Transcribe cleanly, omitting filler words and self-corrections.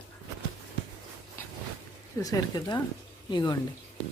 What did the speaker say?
చూసారు కదా, ఇగోండి.